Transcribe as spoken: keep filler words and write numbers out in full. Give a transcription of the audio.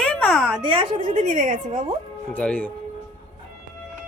মা, দেওয়ার সাথে সাথে নিভে গেছে বাবু। জ্বালিয়ে দাও।